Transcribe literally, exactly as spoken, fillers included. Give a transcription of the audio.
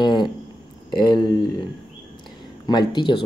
El martillo.